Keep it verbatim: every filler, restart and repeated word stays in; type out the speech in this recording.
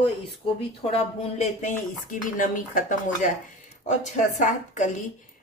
इसको भी थोड़ा भून लेते हैं, इसकी भी नमी खत्म हो जाए। और छह सात कली।